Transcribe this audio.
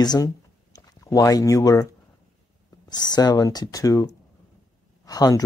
Reason why newer 7200.